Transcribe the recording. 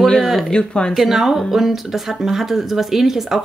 Mehrere Viewpoints. Genau, ne? Und man hatte sowas Ähnliches auch.